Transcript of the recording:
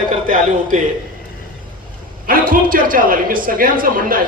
कार्यकर्ते आले होते आणि खूप चर्चा झाली. मी सगळ्यांचं म्हणणं आहे.